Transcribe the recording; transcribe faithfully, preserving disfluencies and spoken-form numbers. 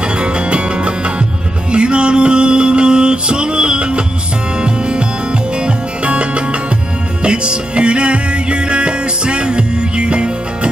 İnan unutulur musun? Git güle güle sevgilim.